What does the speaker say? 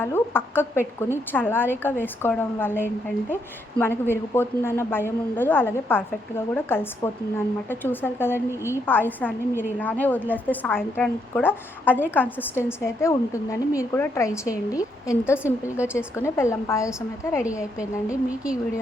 పక్కకు పెట్టుకుని చల్లారిక వేసుకోవడం వల్ల ఏంటంటే మనకు విరిగిపోతుందన్న భయం ఉండదు, అలాగే పర్ఫెక్ట్గా కూడా కలిసిపోతుంది అనమాట. చూసారు కదండి, ఈ పాయసాన్ని మీరు ఇలానే వదిలేస్తే సాయంత్రానికి కూడా అదే కన్సిస్టెన్సీ అయితే ఉంటుందని మీరు కూడా ట్రై చేయండి. ఎంతో సింపుల్గా చేసుకునే బెల్లం పాయసం అయితే రెడీ అయిపోయిందండి. మీకు ఈ వీడియో